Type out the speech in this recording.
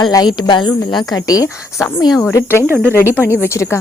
Light balloon எல்லாம் கட்டி செம்மையா ஒரு ட்ரெண்ட் வந்து ரெடி பண்ணி வச்சிருக்காங்க.